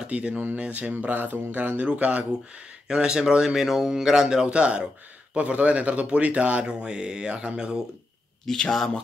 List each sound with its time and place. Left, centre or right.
0.0 s speech: right
0.4 s speech: right
2.9 s a man's voice: centre
8.5 s speech: centre